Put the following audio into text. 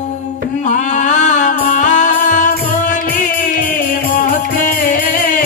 ମା ମା ବୋଲି ମତେ।